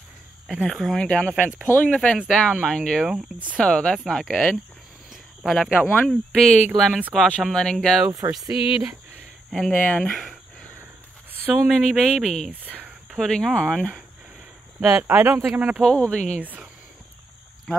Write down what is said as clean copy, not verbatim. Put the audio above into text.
And they're growing down the fence, pulling the fence down, mind you. So that's not good. But I've got one big lemon squash I'm letting go for seed. And then so many babies putting on that I don't think I'm going to pull these.